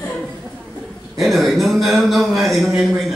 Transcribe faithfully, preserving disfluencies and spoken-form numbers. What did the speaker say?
Anyway, nung, nung, nung, uh, nung anyway.